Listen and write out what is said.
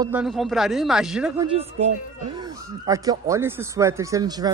Mas não compraria, imagina com desconto. Aqui, ó, olha esse suéter, se ele não tiver.